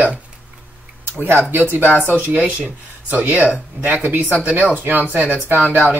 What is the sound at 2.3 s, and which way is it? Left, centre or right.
Speech, right.